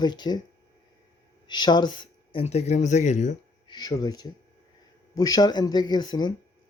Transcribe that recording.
Buradaki şarj entegremize geliyor. Şuradaki. Bu şarj entegresinin